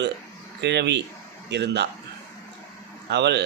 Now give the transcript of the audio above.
கிழவி இருந்தா. அவள்.